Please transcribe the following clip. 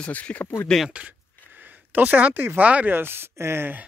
Fica por dentro. Então o Cerrado tem várias.